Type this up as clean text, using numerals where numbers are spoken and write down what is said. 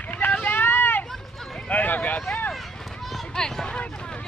Good job, guys. Hey. Good job, guys. Hey.